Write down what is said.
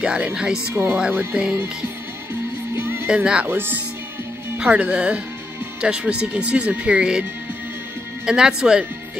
Got it in high school, I would think. And that was part of the Desperately Seeking Susan period. And that's what,